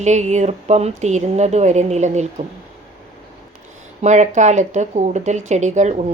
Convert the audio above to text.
ഈർപ്പം തീരുന്നതുവരെ നിലനിൽക്കും. മഴക്കാലത്ത് കൂടുതൽ ചെടികൾ.